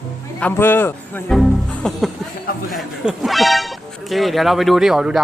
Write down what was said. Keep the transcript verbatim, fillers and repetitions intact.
อำเภอ โอเค เดี๋ยวเราไปดูที่หอดูดาว